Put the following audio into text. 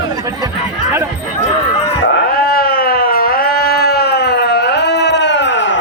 ఆ.